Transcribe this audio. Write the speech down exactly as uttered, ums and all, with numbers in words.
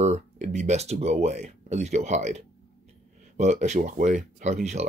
It'd be best to go away, or at least go hide. But as she walked away, Takemichi held